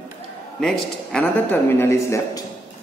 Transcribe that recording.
Next, another terminal is left.